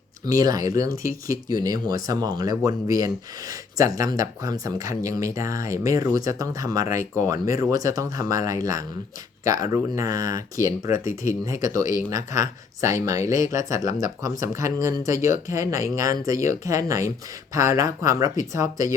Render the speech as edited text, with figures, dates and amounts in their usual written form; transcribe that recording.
มีหลายเรื่องที่คิดอยู่ในหัวสมองและวนเวียน จัดลำดับความสำคัญยังไม่ได้ ไม่รู้จะต้องทำอะไรก่อน ไม่รู้ว่าจะต้องทำอะไรหลัง กรุณาเขียนปฏิทินให้กับตัวเองนะคะ ใส่หมายเลขและจัดลำดับความสำคัญเงินจะเยอะแค่ไหนงานจะเยอะแค่ไหน ภาระความรับผิดชอบจะเยอะ